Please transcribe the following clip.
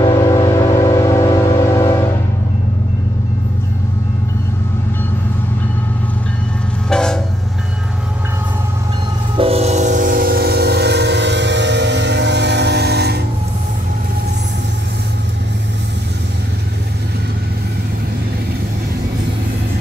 (no speech)